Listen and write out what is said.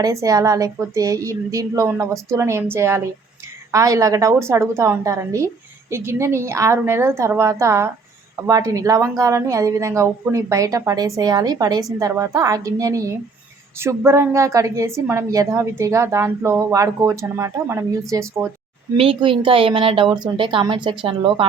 పడేసేయాలా, లేకపోతే ఈ దీంట్లో ఉన్న వస్తువులను ఏం చేయాలి, ఇలాగ డౌట్స్ అడుగుతూ ఉంటారండి. ఈ గిన్నెని 6 నెలల తర్వాత వాటిని లవంగాలను అదేవిధంగా ఉప్పుని బయట పడేసేయాలి. పడేసిన తర్వాత ఆ గిన్నెని శుభ్రంగా కడిగేసి మనం యథావిధిగా దాంట్లో వాడుకోవచ్చు అనమాట. మనం యూజ్ చేసుకోవచ్చు. మీకు ఇంకా ఏమైనా డౌట్స్ ఉంటే కామెంట్ సెక్షన్లో.